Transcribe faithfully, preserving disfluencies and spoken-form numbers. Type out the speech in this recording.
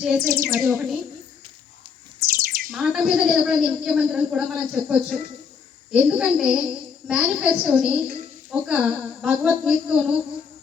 చేసేది మరి ఒకటి. మాట మీద నిలబడని ముఖ్యమంత్రి అని కూడా మనం చెప్పొచ్చు. ఎందుకంటే మేనిఫెస్టోని ఒక భగవద్గీతతోనూ.